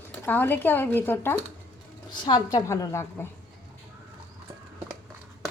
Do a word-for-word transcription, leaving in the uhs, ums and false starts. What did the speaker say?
তাহলে কি হবে, ভিতরটা স্বাদটা ভালো লাগবে।